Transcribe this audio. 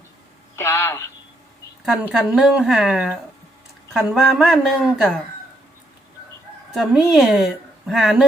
จ้า คัน15คันว่ามาหนึ่งก็จะมี51